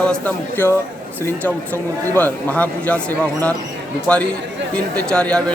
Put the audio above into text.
वाजता मुख्य श्रींच्या उत्सवमूर्तीवर महापूजा सेवा होणार. दुपारी 3 ते 4 या वेळेत.